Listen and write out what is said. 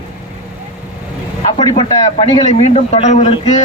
அப்படிப்பட்ட பணிகளை மீண்டும் தொடர்வதற்கு.